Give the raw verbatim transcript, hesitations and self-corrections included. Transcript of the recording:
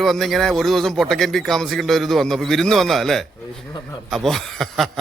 വന്നിങ്ങനെ ഒരു ദിവസം പൊട്ടക്കിണറ്റിൽ താമസിക്കേണ്ട ഒരു ഇത് വന്നു. അപ്പൊ വിരുന്ന് വന്നാ അല്ലേ? അപ്പോ.